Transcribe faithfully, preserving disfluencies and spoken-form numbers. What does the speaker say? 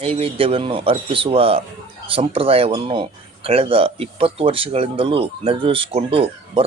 ನೈವೇದ್ಯವನ್ನು ಅರ್ಪಿಸುವ ಸಂಪ್ರದಾಯವನ್ನು ಕಳೆದ ಇಪ್ಪತ್ತು ವರ್ಷಗಳಿಂದಲೂ ನೆರವೇರಿಸಿಕೊಂಡು.